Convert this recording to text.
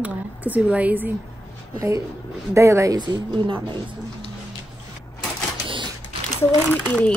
Because we lazy. They lazy. We not lazy. So what are you eating?